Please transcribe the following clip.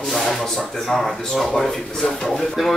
Så han har sagt det, nei, det skal bare filmes herfra opp. Det må.